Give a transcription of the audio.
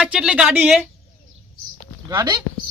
કેટલી ગાડી હે? ગાડી?